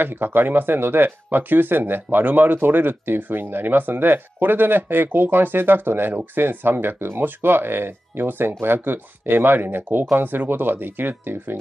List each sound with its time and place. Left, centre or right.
0.0 s speech: right